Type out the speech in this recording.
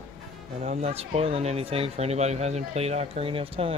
And I'm not spoiling anything for anybody who hasn't played Ocarina of Time.